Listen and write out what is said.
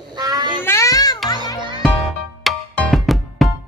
6.